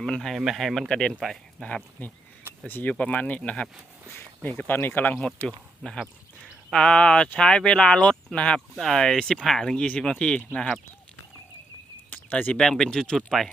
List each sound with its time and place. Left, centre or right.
0.0 s speech: centre
0.3 s speech: centre
1.2 s speech: centre
1.6 s speech: centre
2.6 s speech: left
4.6 s speech: left
5.5 s speech: centre
12.1 s a sound: left
12.5 s speech: centre